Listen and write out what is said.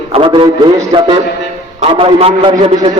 আমাদের এই দেশ যাতে আমরা ইমানদার হিসেবে।